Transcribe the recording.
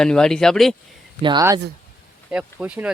વાડી છે આપણી. ને આજ એક ખુશીનો.